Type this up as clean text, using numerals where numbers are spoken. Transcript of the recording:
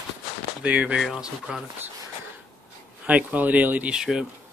Very, very awesome products. High quality LED strip.